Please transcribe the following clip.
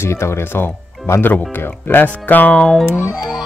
있다 그래서 만들어 볼게요. Let's go!